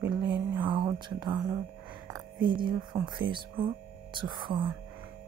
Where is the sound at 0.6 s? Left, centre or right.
Centre.